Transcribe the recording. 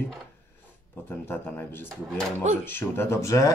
Potem tata najwyżej spróbuje, ale może ci się uda. Dobrze?